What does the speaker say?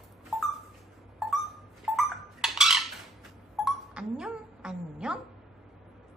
안녕, 안녕.